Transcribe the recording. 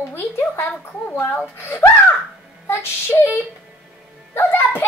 We do have a cool world. Ah! That's sheep! No, that.